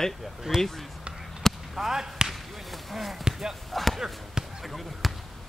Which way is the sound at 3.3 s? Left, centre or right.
Centre.